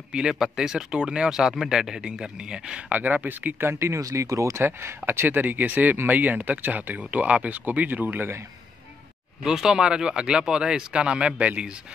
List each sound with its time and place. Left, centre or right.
0.1 s speech: centre
2.9 s speech: right
4.6 s speech: right
5.3 s speech: right
7.1 s speech: right
9.4 s speech: centre; by 11.6 s right